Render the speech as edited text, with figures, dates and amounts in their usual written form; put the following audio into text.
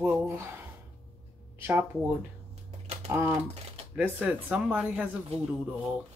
Will chop wood. They said somebody has a voodoo doll.